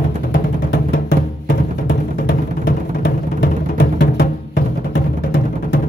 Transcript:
(no speech)